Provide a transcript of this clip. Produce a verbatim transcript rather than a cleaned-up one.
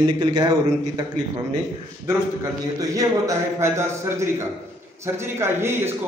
निकल गया है और उनकी तकलीफ हमने दुरुस्त कर दी है। तो ये होता है फ़ायदा सर्जरी का। सर्जरी का यही इसको।